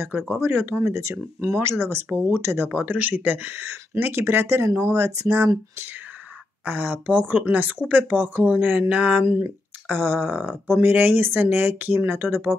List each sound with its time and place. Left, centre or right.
0.3 s speech: right
2.7 s speech: right
3.5 s speech: right
4.6 s speech: right
5.3 s speech: right
6.6 s speech: right
9.2 s speech: right